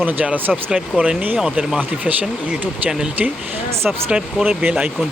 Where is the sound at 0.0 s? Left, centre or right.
Right.